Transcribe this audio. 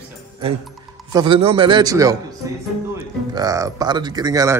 Hein? Você tá fazendo omelete, Léo? Ah, para de querer enganar.